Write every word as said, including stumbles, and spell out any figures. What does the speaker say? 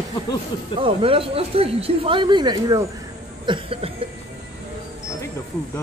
Oh man, that's what I thank you, Chief. I didn't mean that, you know. I think the food does.